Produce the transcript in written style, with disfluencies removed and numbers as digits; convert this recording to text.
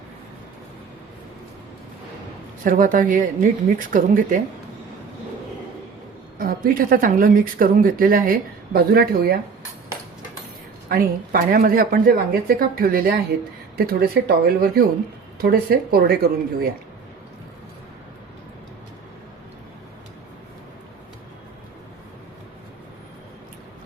सर्व आता हे नीट मिक्स करून घेते. पीठ आता चांगलं मिक्स करून घेतलेलं आहे, बाजूला ठेवूया. आणि पाण्यामध्ये आपण जे वांग्याचे काप ठेवलेले आहेत ते थोडेसे टॉवेलवर घेऊन थोडेसे कोरडे करून घेऊया.